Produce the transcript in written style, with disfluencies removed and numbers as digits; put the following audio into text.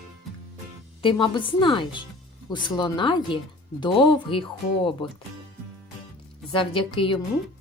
Ти, мабуть, знаєш, у слона є довгий хобот. Завдяки йому